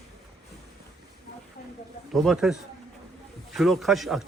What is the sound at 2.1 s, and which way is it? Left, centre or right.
Speech, centre.